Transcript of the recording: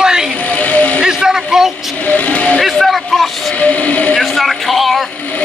Plane? Is that a boat? Is that a bus? Is that a car?